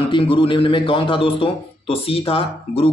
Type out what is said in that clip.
अंतिम गुरु निम्न में कौन था दोस्तों? तो सी था गुरु।